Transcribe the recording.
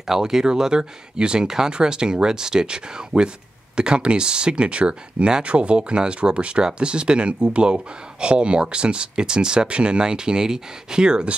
Alligator leather using contrasting red stitch with the company's signature natural vulcanized rubber strap. This has been an Hublot hallmark since its inception in 1980. Here, the